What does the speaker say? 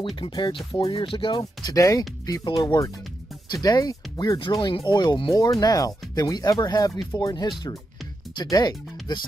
We compared to 4 years ago? Today, people are working. Today, we are drilling oil more now than we ever have before in history. Today, the